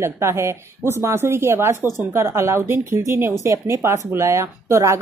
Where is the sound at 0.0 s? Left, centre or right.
Right.